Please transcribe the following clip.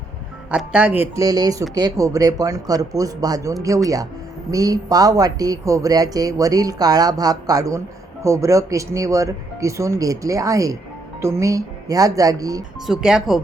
आत्ता घेतलेले सुके खोबरे पण खरपूस भाजून घेऊया. मी पाव वाटी खोबऱ्याचे वरील काळा भाग काढून खोबरं किसणीवर किसून घेतले आहे. तुम्ही ह्या जागी सुक्या खोबऱ्याचे.